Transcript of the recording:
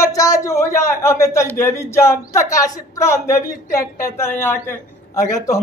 चाहे जो हो जाए, हमें तई देवी जान, टका से प्राण देवी ट्रैक्टर तरे यहाँ के। अगर तो।